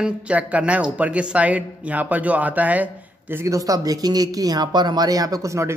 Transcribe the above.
Check करना है ऊपर की साइड यहाँ पर जो आता है। जैसे कि दोस्तों आप देखेंगे कि यहाँ पर हमारे यहाँ पे कुछ नोटिफिकेशन।